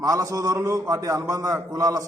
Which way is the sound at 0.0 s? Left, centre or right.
Right.